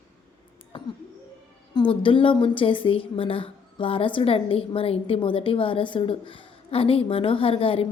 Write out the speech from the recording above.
ముద్దుల్లో ముంచేసి, మన వారసుడండి, మన ఇంటి మొదటి వారసుడు అని మనోహర్ గారి.